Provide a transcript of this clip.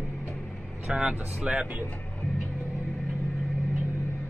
Try not to slap you.